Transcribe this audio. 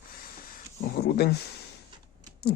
Грудень.